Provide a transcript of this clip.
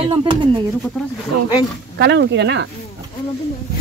Long pant pen nahi, ruko thoda sa. Long pant. Kalang ruki na.